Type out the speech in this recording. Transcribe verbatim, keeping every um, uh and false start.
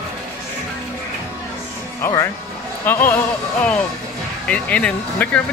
All right. Oh, oh, oh, oh. And, and then liquor over